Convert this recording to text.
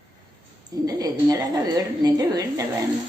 നിങ്ങളുടെയൊക്കെ വീട്, നിന്റെ വീടിന്റെ പേരെന്നാ?